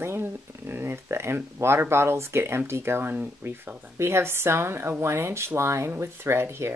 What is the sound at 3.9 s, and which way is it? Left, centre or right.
Speech, right.